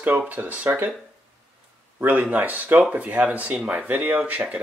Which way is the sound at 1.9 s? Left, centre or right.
Right.